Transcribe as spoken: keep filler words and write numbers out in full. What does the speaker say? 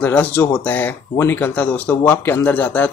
रस जो होता है वो निकलता है दोस्तों, वो आपके अंदर जाता है।